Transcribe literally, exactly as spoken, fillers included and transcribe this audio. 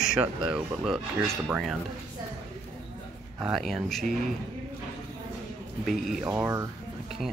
Shut though, but look, here's the brand. I N G B E R. I can't.